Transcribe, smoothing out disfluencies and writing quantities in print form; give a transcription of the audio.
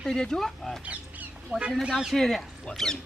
થઈ રહેજો. હા. પથરીને જ આવશે રહ્યા. વાંધો નહીં.